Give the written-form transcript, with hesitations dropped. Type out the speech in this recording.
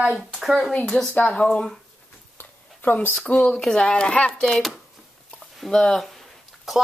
I currently just got home from school because I had a half day. The clock.